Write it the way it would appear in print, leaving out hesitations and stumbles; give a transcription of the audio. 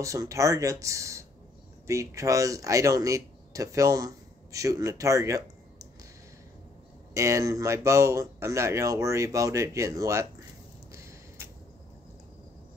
Some targets because I don't need to film shooting a target. And my bow, I'm not going to worry about it getting wet.